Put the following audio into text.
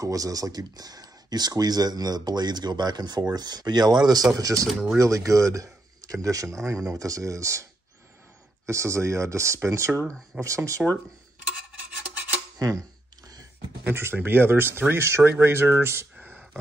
What was this? Like you squeeze it and the blades go back and forth. But yeah, a lot of this stuff is just in really good condition. I don't even know what this is. This is a dispenser of some sort. Interesting. But yeah, there's three straight razors.